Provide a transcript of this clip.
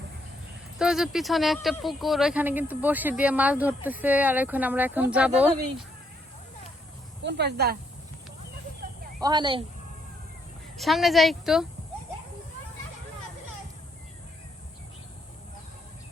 তো ওই যে পিছনে একটা পুকুর, ওইখানে কিন্তু বড়শি দিয়ে মাছ ধরতেছে। আর এখন আমরা এখন যাব। কোন পাশ দা? ওখানে। সামনে যাই একটু।